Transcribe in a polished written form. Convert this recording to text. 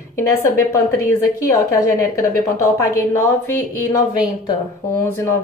E nessa Bepantriz aqui, ó, que é a genérica da Bepantol, eu paguei R$ 9,90 ou R$ 11,90.